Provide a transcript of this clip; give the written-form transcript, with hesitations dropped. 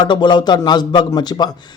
બોલાવતા નાસભાગ મચી.